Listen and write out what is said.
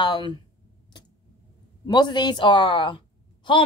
Most of these are home.